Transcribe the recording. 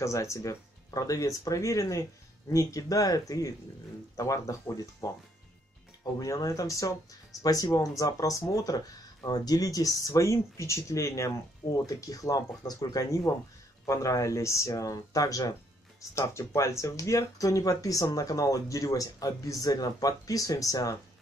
Сказать себе, продавец проверенный, не кидает, и товар доходит к вам. А у меня на этом все. Спасибо вам за просмотр. Делитесь своим впечатлением о таких лампах, насколько они вам понравились. Также ставьте пальцы вверх. Кто не подписан на канал Дядя Вася, обязательно подписываемся.